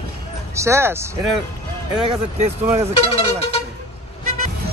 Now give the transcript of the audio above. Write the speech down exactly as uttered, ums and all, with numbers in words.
শেষ। এটা এটার কাছে টেস্ট তোমার কাছে কেমন লাগছে?